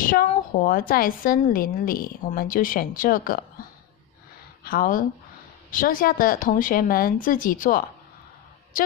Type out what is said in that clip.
生活在森林里，我们就选这个。好，剩下的同学们自己做。这。